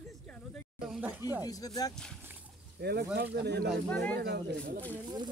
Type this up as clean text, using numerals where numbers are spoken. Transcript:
কি জিনিস দেখ।